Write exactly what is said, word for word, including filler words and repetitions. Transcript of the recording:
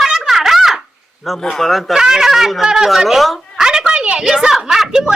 પડે કે મારા? નમો પડે ને તમે થોડું તાણે વાત કરો નમતું છો તે. આલો. અને કોઈ નેની છે, મારથી.